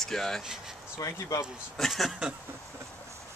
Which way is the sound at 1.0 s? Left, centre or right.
Left.